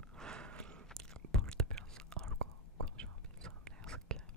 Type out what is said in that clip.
Bu arada biraz argo konuşan bir insanım ne yazık ki.